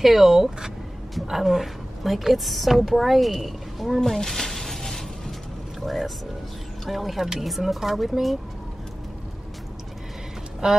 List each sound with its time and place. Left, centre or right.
0.0 s a woman's voice: centre
4.0 s a sound: centre
5.8 s a woman's voice: centre
10.6 s speech: centre